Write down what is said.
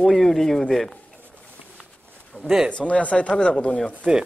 ういう理由で、でその野菜食べたことによって。